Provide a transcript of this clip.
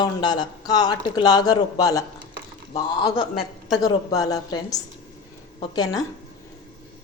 ఉండాల, కాటుకులాగా రుబ్బాల, బాగా మెత్తగా రుబ్బాల ఫ్రెండ్స్, ఓకేనా?